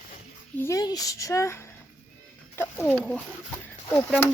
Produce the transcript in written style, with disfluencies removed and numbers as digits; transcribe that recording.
Є ще та ого. О, прям.